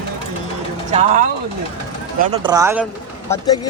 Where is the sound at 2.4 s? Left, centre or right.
Centre.